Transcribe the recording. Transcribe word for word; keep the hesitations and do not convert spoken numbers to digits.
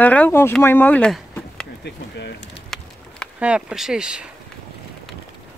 Ro, onze mooie molen. Kun je tik van krijgen. Ja, precies.